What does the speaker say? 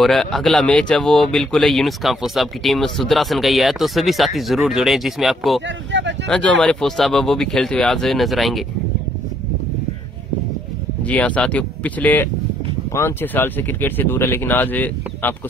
और अगला मैच है वो बिल्कुल यूनुस खान फौज साहब की टीम सुदरासन का ही है, तो सभी साथी जरूर जुड़े, जिसमें आपको जो हमारे फौज साहब है वो भी खेलते हुए आज नजर आएंगे। जी हाँ साथियों, पिछले 5-6 साल से क्रिकेट से दूर है, लेकिन आज आपको।